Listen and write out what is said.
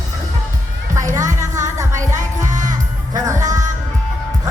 ไปได้นะคะ แต่ไปได้แค่ แค่ไหน ล่าง